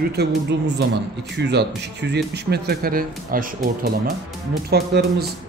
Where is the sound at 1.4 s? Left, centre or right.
Right.